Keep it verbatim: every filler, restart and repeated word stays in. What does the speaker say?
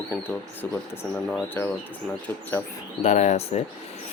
কিন্তু কিছু করতেছে না, নড়াচড়া করতেছে না, চুপচাপ দাঁড়ায় আছে।